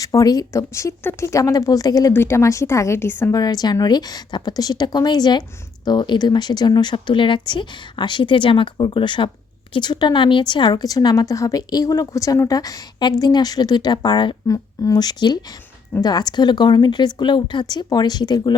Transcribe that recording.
পরেই তো শীত তো ঠিক আমাদের বলতে গেলে 2টা মাসই থাকে, ডিসেম্বর আর জানুয়ারি, তারপর তো শীতটা কমেই যায়। তো এই 2 মাসের জন্য সব তুলে রাখছি। আর শীতের জামা কাপড়গুলো সব কিছুটা নামিয়েছি, আরও কিছু নামাতে হবে। এইগুলো গুছানোটা একদিনে আসলে দুইটা পারা মুশকিল। তো আজকে হলো গরমের ড্রেসগুলো উঠাচ্ছি, পরে শীতেরগুলো।